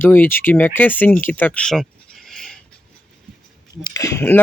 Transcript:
Доєчки м'якесенькі, так що.